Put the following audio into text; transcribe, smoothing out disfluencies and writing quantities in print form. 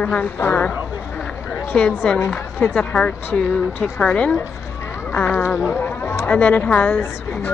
Hunt for kids and kids at heart to take part in. And then it has